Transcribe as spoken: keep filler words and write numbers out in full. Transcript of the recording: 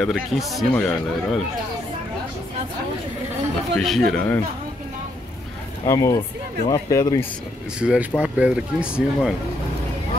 Pedra aqui em cima, galera, olha. Ela fica girando. Amor, tem uma pedra em cima. Eles fizeram tipo uma pedra aqui em cima, olha.